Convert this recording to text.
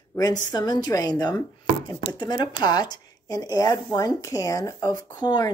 Rinse them and drain them and put them in a pot and add 1 can of corn.